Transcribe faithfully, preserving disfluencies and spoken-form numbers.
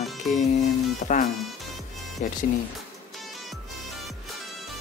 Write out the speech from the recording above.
Semakin terang ya di sini.